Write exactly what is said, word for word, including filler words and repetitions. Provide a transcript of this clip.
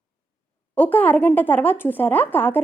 ఒక అరగంట తర్వాత చూసారా, కాకర.